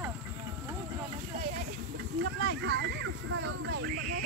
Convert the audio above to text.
Ngập lại thảo.